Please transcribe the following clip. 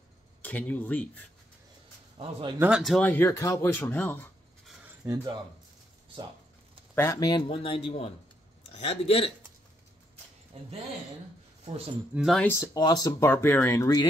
Can you leave? I was like, not until I hear Cowboys from Hell. And so, Batman 191. I had to get it. And then, for some nice, awesome barbarian reading,